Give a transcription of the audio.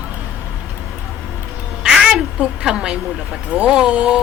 อ้าทุบทำไมหมดละปะโถ